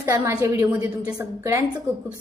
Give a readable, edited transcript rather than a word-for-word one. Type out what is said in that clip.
नमस्कार, माझ्या व्हिडिओमध्ये तुमच्या सगळ्यांचं खूप खूप.